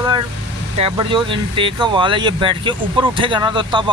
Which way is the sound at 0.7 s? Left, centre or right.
Centre.